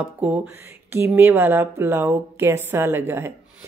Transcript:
आपको कीमे वाला पुलाव कैसा लगा है।